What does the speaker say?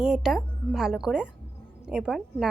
এটা ভালো করে এবার।